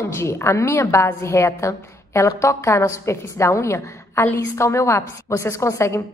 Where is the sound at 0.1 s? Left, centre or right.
Centre.